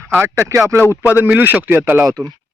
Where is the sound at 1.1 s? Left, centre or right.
Right.